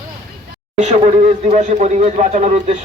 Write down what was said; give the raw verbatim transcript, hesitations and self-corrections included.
বিশ্ব পরিবেশ দিবসে পরিবেশ বাঁচানোর উদ্দেশ্যে।